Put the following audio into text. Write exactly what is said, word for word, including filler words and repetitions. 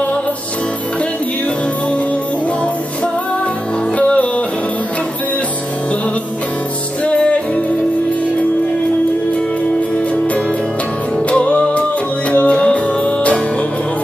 Lost and you won't find her, but this love stays. All your.